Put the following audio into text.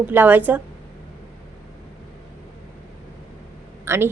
लावायचं आणि.